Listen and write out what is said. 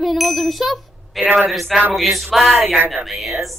Benim adım Yusuf. Benim adım İslam, bugün Su'la yan yanayız.